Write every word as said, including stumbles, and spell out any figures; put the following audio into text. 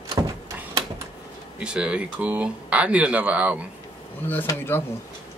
You said he cool. I need another album. When the last time you dropped one?